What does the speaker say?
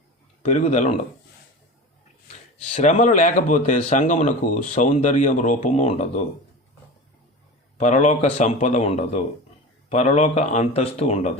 పెరుగుదల ఉండదు. శ్రమలు లేకపోతే సంఘమునకు సౌందర్యం రూపము ఉండదు, పరలోక సంపద ఉండదు, పరలోక అంతస్తు ఉండదు.